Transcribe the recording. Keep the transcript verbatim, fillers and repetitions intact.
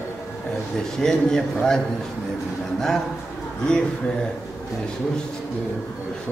В весенние праздничные времена и в присутствии большого.